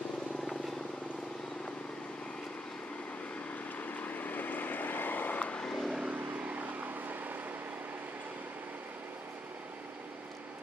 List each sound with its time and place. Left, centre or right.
3.8 s vehicle: left
5.6 s vehicle: centre
6.0 s vehicle: right